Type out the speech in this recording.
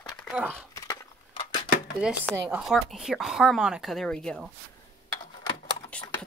Ugh. This thing, a harmonica, there we go. Just put